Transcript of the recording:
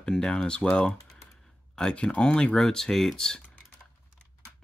Up and down as well. I can only rotate.